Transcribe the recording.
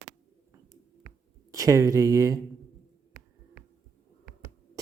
Çevreyi.